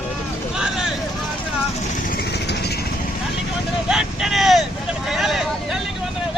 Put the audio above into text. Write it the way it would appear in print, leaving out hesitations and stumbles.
తల్లికి వందనం వెంటనే విడుదల చేయాలి. తల్లికి వందనం.